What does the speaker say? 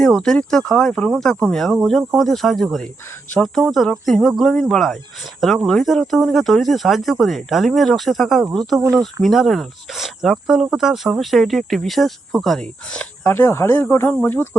অতিরিক্ত খাওয়ায় প্রবণতা কমে এবং ওজন কমাতে সাহায্য করে। সপ্তমত, রক্তে হিমোগ্লোবিন বাড়ায়, লোহিত রক্তকণিকা তৈরিতে সাহায্য করে। ডালিমের রসে থাকা গুরুত্বপূর্ণ মিনারেলস রক্তাল্পতার সমস্যা এটি একটি বিশেষ উপকারী। হাড়ের গঠন মজবুত।